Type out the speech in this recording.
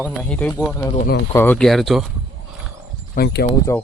નહીં થઈ બહુ અને રોનું કહો ઘેર જો મને કે હું જાઉં.